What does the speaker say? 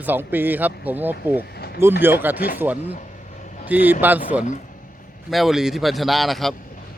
2 ปีครับ ผมมาปลูกรุ่นเดียวกับที่สวน ที่บ้านสวน แม่วลีที่พันชนะนะครับ